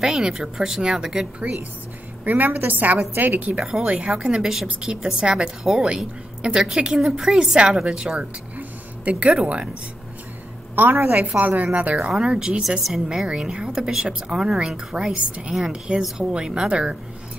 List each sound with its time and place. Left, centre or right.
0.0 s a woman's voice: centre
2.2 s a woman's voice: right
3.5 s a woman's voice: centre
8.5 s a sound: right
10.8 s a woman's voice: right
12.2 s a woman's voice: centre